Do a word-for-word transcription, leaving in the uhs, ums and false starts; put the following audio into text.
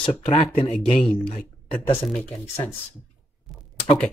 Subtracting again, like that doesn't make any sense. Okay.